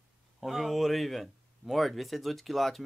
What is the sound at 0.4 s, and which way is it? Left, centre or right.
Speech, centre.